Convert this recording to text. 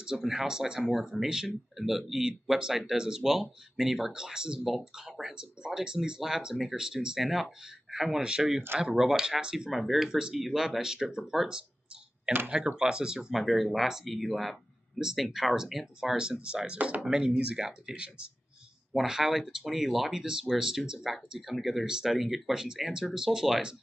Open house slides have more information, and the E website does as well. Many of our classes involve comprehensive projects in these labs and make our students stand out. I want to show you, I have a robot chassis for my very first EELab that I stripped for parts, and a microprocessor for my very last EELab. And this thing powers amplifiers, synthesizers, many music applications. I want to highlight the 20A lobby. This is where students and faculty come together to study and get questions answered or socialize.